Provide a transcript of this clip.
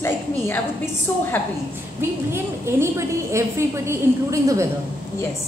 Like me, I would be so happy. We blame anybody, everybody, including the weather. Yes.